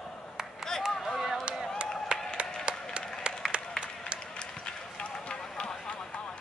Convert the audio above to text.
好嘢，好嘢。